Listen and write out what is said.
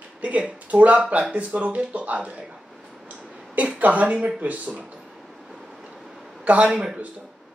ठीक है, थोड़ा प्रैक्टिस करोगे तो आ जाएगा। एक कहानी में ट्विस्ट सुनाता हूं, कहानी में ट्विस्ट।